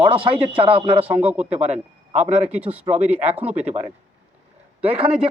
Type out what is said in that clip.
বড় সাইজের চারা আপনারা সংগ্রহ করতে পারেন, আপনারা কিছু স্ট্রবেরি এখনও পেতে পারেন। তো এখানে যে